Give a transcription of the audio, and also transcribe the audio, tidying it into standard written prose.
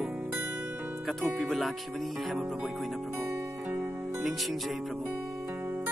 ꯀꯠꯊꯣꯛꯄꯤꯕ ꯂꯥꯛꯈꯤꯕꯅꯤ ꯍꯥꯏꯕ ꯄ꯭ꯔꯚꯨ ꯑꯩꯈꯣꯏꯅ ꯄ꯭ꯔꯚꯨ ꯅꯤꯡꯁꯤꯡꯖꯩ ꯄ꯭ꯔꯚꯨ।